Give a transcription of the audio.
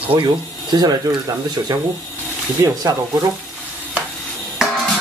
蚝油，接下来就是咱们的小香菇，一并下到锅中。